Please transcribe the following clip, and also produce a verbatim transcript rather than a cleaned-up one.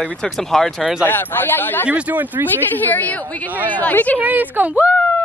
Like, we took some hard turns. Like, Yeah, bro, yeah, you guys, he was doing three We could hear you. We could hear you. Like, we could hear you just going woo.